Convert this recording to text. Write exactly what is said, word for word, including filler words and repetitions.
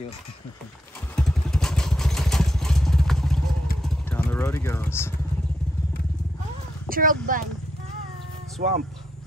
Down the road he goes. Trogban. Swamp.